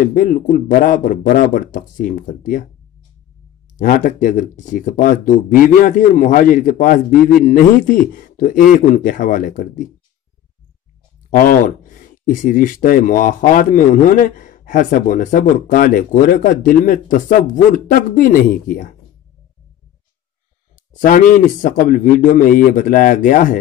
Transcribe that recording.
बिल्कुल बराबर बराबर तकसीम कर दिया। यहाँ तक कि अगर किसी के पास दो बीवियाँ थी और मुहाजिर के पास बीवी नहीं थी तो एक उनके हवाले कर दी। और इसी रिश्ते मुआख़ात में उन्होंने हसब व नसब और काले गोरे का दिल में तसव्वुर तक भी नहीं किया। सामीन, इससे क़ब्ल वीडियो में ये बतलाया गया है।